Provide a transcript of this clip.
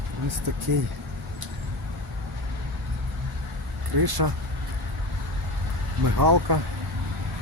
Ось такий криша, мигалка.